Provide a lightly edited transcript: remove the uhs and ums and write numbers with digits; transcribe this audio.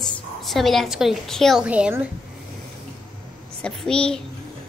Something that's going to kill him. So free.